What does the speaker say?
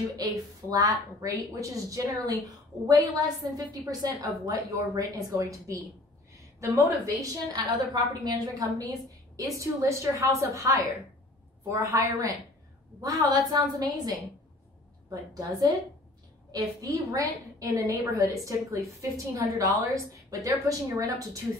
A flat rate, which is generally way less than 50% of what your rent is going to be. The motivation at other property management companies is to list your house up higher for a higher rent. Wow, that sounds amazing. But does it? If the rent in a neighborhood is typically $1,500, but they're pushing your rent up to